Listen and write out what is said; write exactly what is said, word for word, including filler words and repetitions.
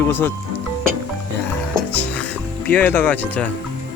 그리고서 야, 참 뼈에다가 진짜.